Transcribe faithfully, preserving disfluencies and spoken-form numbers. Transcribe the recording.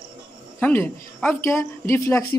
समझे। अब क्या है, रिफ्लेक्सिव।